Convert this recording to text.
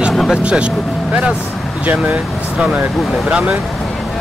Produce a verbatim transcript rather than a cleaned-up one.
Bez przeszkód. Teraz idziemy w stronę głównej bramy.